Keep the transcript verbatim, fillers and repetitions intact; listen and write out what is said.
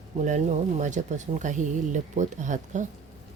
मुलांनो, माझ्यापासून काही लपवत आहात का?